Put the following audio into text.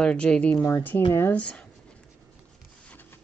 J.D. Martinez.